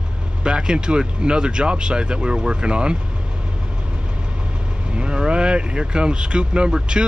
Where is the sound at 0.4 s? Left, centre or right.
Right.